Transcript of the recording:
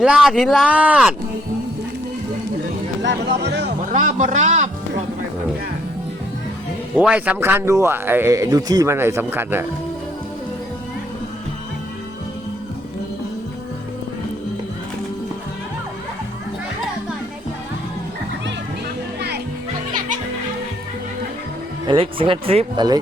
ลาด หินลาด หมดรอบ หมดรอบ โอ้ย สำคัญดูอ่ะ ไอ้ดูที่มัน ไอ้สำคัญอ่ะ อเล็ก สงัดทริป อเล็ก